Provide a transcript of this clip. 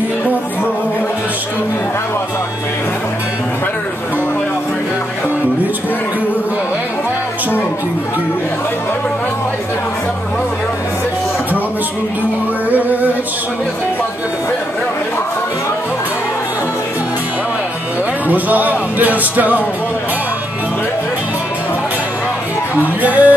Up from school. But it's been good talking again. I promise we'll do it soon. 'Cause I'm destined. Yeah.